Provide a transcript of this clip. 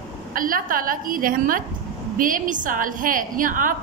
अल्लाह ताला की रहमत बेमिसाल है। या आप।